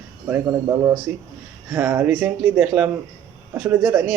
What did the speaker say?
অনেক অনেক ভালো আছি। হ্যাঁ, রিসেন্টলি দেখলাম আসলে যেটা নিয়ে।